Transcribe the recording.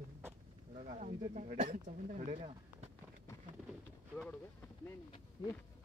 थोड़ा का इधर भी खड़े खड़े रहे।